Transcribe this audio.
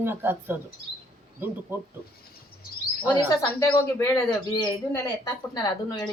ಹಾಕ್ಸೋದು ದುಡ್ಡು ಕೊಟ್ಟು. ಒಂದ್ ದಿವಸ ಸಂತೆಗೆ ಹೋಗಿ ಬೇಳೆ ಇದನ್ನೆಲ್ಲ ಎತ್ತಾಕ್ಬಿಟ್ನಲ್ಲ, ಅದನ್ನು ಹೇಳಿ.